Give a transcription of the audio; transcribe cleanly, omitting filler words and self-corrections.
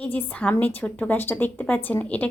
এই যে সামনে ছোট্ট গাছটা দেখতে পাচ্ছেন, এটা।